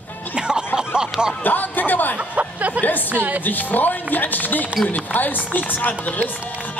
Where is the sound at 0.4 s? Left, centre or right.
Right.